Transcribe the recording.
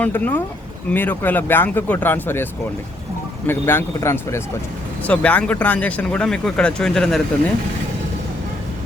అమౌంట్ను మీరు ఒకవేళ బ్యాంకుకు ట్రాన్స్ఫర్ చేసుకోండి, మీకు బ్యాంకుకు ట్రాన్స్ఫర్ చేసుకోవచ్చు. So bank transaction కూడా మీకు ఇక్కడ చూపించడం జరుగుతుంది.